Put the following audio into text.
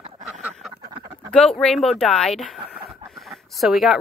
Goat Rainbow died, so we got